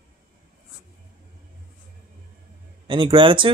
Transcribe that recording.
Any gratitude?